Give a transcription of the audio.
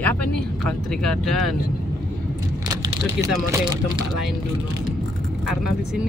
Apa nih? Country Garden. Terus kita mau tengok tempat lain dulu. Karena di sini.